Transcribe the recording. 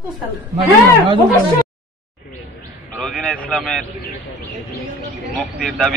রোজিনা ইসলামের মুক্তির দাবি।